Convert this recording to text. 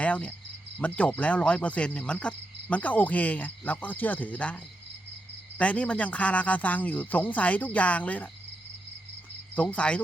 แล้วเนี่ย มันจบแล้ว100%เนี่ยมันก็โอเคไงเราก็เชื่อถือได้ แต่นี่มันยังคาราคาซังอยู่สงสัยทุกอย่างเลยนะ สงสัย